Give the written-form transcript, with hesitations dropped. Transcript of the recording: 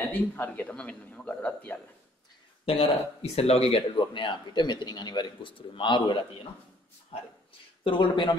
මැදින් හරියටම මෙන්න මෙහෙම ගඩොලක් තියාගන්න. දැන් අර ඉස්සෙල්ලා වගේ ගැටලුවක් නෑ අපිට. මෙතනින් අනිවාර්යෙන් කුස්තුරේ මාරු වෙලා තියෙනවා. හරි. ඒතර ඔයගොල්ලෝ පේනවා.